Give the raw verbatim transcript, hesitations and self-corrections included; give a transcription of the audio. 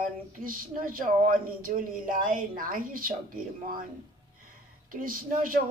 কৃষ্ণ সহ নিজ লীলায় নাহি সখীর মন। কৃষ্ণ সহ।